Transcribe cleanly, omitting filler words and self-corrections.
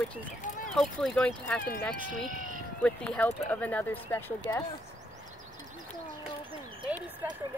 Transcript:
Which is hopefully going to happen next week with the help of another special guest. Maybe special.